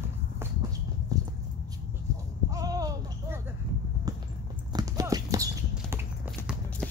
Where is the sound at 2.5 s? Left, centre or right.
Centre.